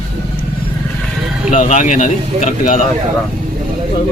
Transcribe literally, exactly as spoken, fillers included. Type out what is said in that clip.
ఇట్లా wrong ఏనాది, correct కాదా?